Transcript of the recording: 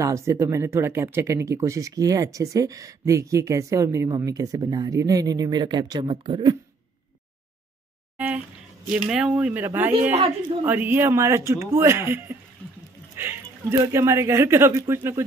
हिसाब से तो मैंने थोड़ा कैप्चर करने की कोशिश की है अच्छे से। देखिए कैसे और मेरी मम्मी कैसे बना रही है। नहीं नहीं नहीं, मेरा कैप्चर मत करो। ये मैं हूँ, ये मेरा भाई है और ये हमारा चुटकू है जो कि हमारे घर का अभी कुछ ना कुछ।